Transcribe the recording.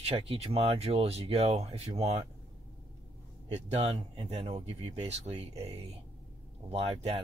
Check each module as you go if you want. Hit done, and then it will give you basically a live data.